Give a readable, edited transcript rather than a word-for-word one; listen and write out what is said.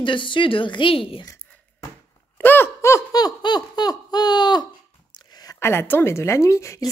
Dessus de rire. Oh, oh, oh, oh, oh, oh. À la tombée de la nuit, ils